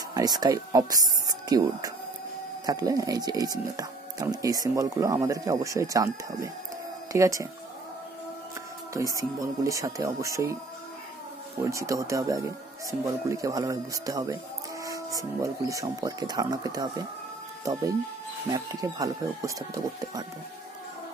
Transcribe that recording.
আর sky অবস্কিউর্ড থাকলে এই যে এই চিহ্নটা। তার মানে এই সিম্বলগুলো আমাদেরকে অবশ্যই জানতে হবে, ঠিক আছে? তো এই সিম্বলগুলির সাথে অবশ্যই পরিচিত হতে হবে, আগে সিম্বলগুলিকে ভালোভাবে বুঝতে হবে, সিম্বলগুলি সম্পর্কে ধারণা পেতে হবে, তবেই ম্যাপটিকে ভালোভাবে উপস্থাপিত করতে পারবো।